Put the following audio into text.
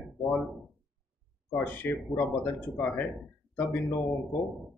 Ball का shape पूरा बदल चुका है, तब इन लोगों को।